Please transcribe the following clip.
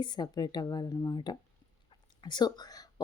Separate అవ్వాలన్నమాట. So.